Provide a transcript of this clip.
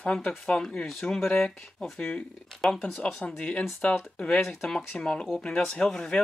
Afhankelijk van uw zoombereik of uw brandpuntsafstand die je instelt, wijzigt de maximale opening. Dat is heel vervelend.